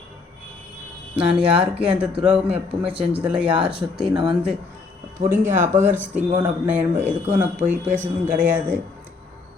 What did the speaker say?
நான் யாருக்கும் எந்த துரோகமும் எப்பவுமே செஞ்சதில்லை. யார் சொத்தையும் நான் வந்து பிடுங்கி அபகரித்து திங்கணும் அப்படின்னு எதுக்கும் நான் பொய் பேசுறதும் கிடையாது.